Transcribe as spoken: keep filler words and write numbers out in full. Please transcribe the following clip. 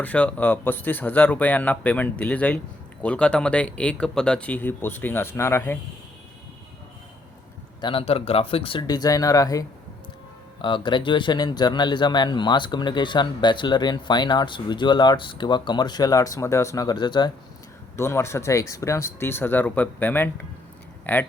वर्ष पस्तीस हजार रुपये यांना पेमेंट दिले जाईल. कोलकातामध्ये एक पदाची ही पोस्टिंग असणार आहे. त्यानंतर ग्राफिक्स डिझायनर आहे. Graduation in journalism and mass communication, bachelor in fine arts, visual arts किंवा कमर्शियल आर्ट्समध्ये असणं गरजेचं आहे. दोन वर्षाचा एक्सपिरियन्स, तीस हजार रुपये पेमेंट. ॲट.